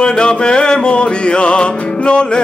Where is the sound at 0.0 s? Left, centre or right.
Left.